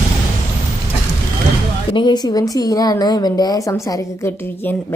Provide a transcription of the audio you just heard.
പിന്നെ ഗൈസ്, ഇവൻ സീനാണ്. ഇവന്റെ സംസാരമൊക്കെ കേട്ടിരിക്കാൻ.